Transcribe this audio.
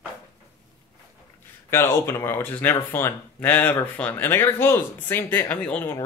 Gotta open tomorrow, which is never fun. Never fun. And I gotta close the same day. I'm the only one working.